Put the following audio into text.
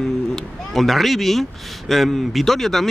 Hondarribi, Vitoria también.